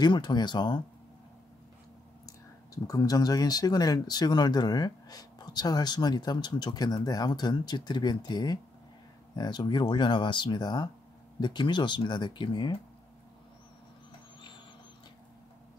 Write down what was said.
그림을 통해서 좀 긍정적인 시그널들을 포착할 수만 있다면 참 좋겠는데, 아무튼 G3BNT 좀 위로 올려놔 봤습니다. 느낌이 좋습니다. 느낌이.